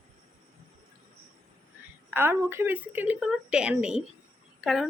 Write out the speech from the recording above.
আমার মুখে বেসিক্যালি কোনো ট্যান নেই, কারণ।